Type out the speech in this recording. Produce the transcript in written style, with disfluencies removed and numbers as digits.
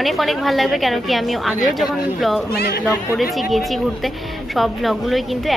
অনেক অনেক ভালো লাগবে, কেন কি আমি আগেও যখন ব্লগ করেছি, গেছি ঘুরতে, সব ব্লগগুলোই কিন্তু।